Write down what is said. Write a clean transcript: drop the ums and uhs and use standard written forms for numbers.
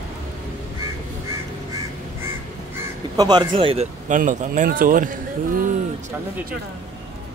ഇപ്പൊ പറിച്ചതാ ഇത്. കണ്ടോ, കണ്ണേന്ന് ചോര.